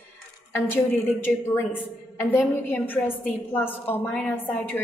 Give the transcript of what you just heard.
until the electric blinks, and then you can press the plus or minus sign to